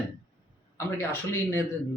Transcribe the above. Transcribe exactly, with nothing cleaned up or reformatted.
আমরা কি আসলেই?